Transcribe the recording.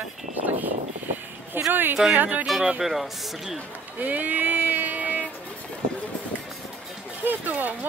ちょっと広い部屋取り。タイムトラベラー3。ケイトは思